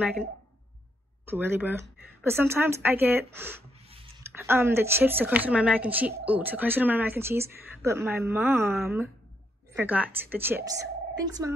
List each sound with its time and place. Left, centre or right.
1.3 s a woman's voice: centre
3.9 s a sound: centre
4.3 s a woman's voice: centre